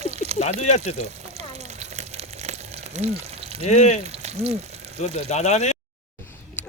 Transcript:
দাদু যাচ্ছে তো। এ তো দাদা নেই।